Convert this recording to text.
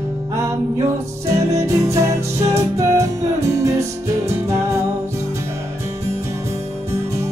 I'm your semi-detached suburban Mr. Mouse.